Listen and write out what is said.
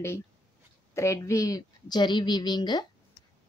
Thread zari weaving.